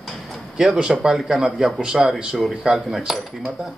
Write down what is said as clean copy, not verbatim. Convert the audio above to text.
Και έδωσα πάλι κάνα διακοσάρι σε ορειχάλκινα εξαρτήματα.